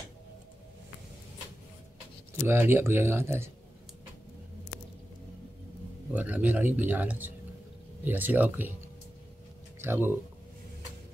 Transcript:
Coba lihat bagian atas. Warna merah ini menyala. Ya sudah, oke. Cabut.